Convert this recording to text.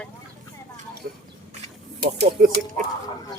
บอกความรู้สึก